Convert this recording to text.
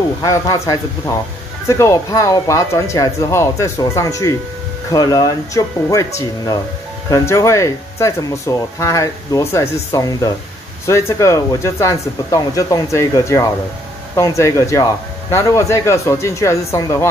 还有它的材质不同。这个我怕我把它转起来之后再锁上去，可能就不会紧了，可能就会再怎么锁它还螺丝还是松的，所以这个我就暂时不动，我就动这个就好了，动这个就好。那如果这个锁进去还是松的话，